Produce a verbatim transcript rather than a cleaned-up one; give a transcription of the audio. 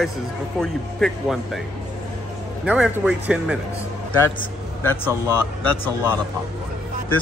Before you pick one thing. Now we have to wait ten minutes. That's, that's a lot. That's a lot of popcorn. This